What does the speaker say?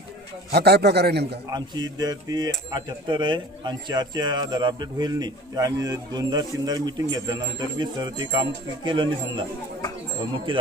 हा काय प्रकार आहे नेमका? आमची विद्यार्थी 78 आहे आणि चारच्या आधार अपडेट होईल नाही. ते आम्ही दोनदा तीनदा मिटिंग घेतल्यानंतर बी सर ते काम केलं नाही समजा मुख्य.